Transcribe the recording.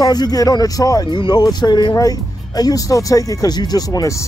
Sometimes you get on the chart and you know a trade ain't right, and you still take it because you just want to